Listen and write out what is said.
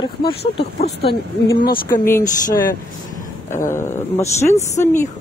Маршрутах просто немножко меньше машин самих.